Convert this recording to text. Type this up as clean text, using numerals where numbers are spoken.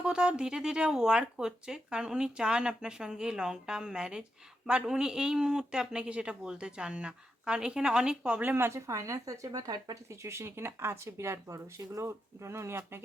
কোথাও ধীরে ধীরে ওয়ার্ক হচ্ছে, কারণ উনি চান আপনার সঙ্গে long term marriage, but উনি এই মুহূর্তে আপনাকে সেটা বলতে চান না, কারণ এখানে অনেক প্রবলেম আছে, ফাইন্যান্স আছে বা third party situation এখানে আছে বিরাট বড়, সেগুলোর জন্য উনি আপনাকে।